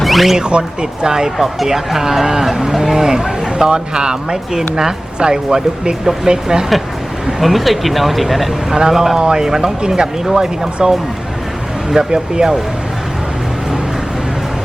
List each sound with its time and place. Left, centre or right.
0.0 s a sound: centre
0.3 s speech: right
7.4 s speech: centre
11.9 s speech: centre